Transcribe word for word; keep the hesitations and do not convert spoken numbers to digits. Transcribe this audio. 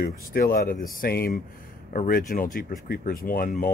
Still out of the same original Jeepers Creepers one mold.